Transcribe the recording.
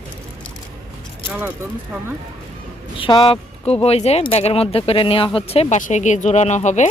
সব কুব ওই যে ব্যাগের মধ্যে করে নেওয়া হচ্ছে, বাসায় গিয়ে জোড়ানো হবে।